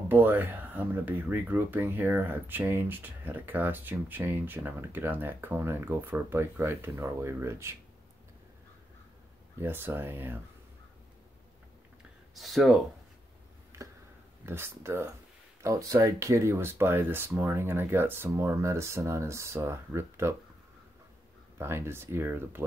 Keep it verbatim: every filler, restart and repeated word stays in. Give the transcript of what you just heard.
Boy, I'm gonna be regrouping here. I've changed, had a costume change, and I'm gonna get on that Kona and go for a bike ride to Norway Ridge. Yes, I am. So, this the outside kitty was by this morning, and I got some more medicine on his uh, ripped up behind his ear, the blood.